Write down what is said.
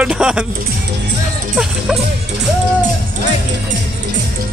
Dance.